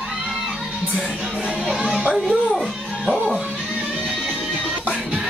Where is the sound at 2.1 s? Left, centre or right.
Centre.